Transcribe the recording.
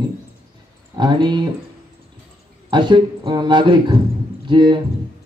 आणि असे नागरिक जे.